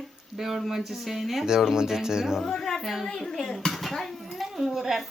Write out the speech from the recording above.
దేవుడు మంచి చేయని. దేవుడు మంచి చేయని.